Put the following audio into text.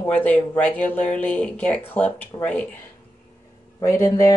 Where they regularly get clipped right in there.